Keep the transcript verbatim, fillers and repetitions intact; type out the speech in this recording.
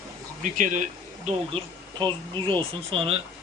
Bir kere doldur, toz buz olsun, sonra.